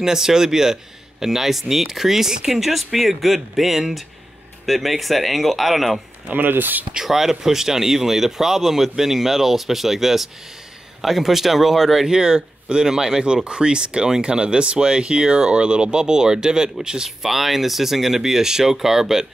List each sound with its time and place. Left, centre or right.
0.0 s speech: centre
6.2 s speech: right
7.1 s speech: centre
13.2 s speech: right
17.2 s speech: centre